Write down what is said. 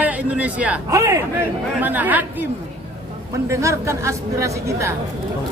Indonesia. Di mana hakim mendengarkan aspirasi kita.